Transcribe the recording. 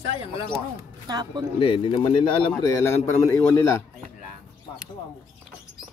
Sayang lang, no? Tapon. Hindi naman nila alam, pre. Alangan pa naman iwan nila. Ayun lang.